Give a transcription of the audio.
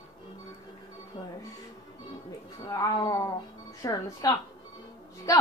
Push. Oh, sure, let's go. Let's go.